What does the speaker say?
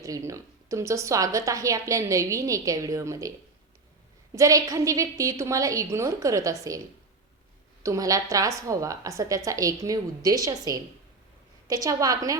मैत्रिणींनो, तुमचं स्वागत आहे आपल्या नवीन एका व्हिडिओमध्ये. जर एखादी व्यक्ती तुम्हाला इग्नोर करत असेल, तुम्हाला त्रास व्हावा असा त्याचा एकमेव उद्देश असेल, त्याच्या वागण्या.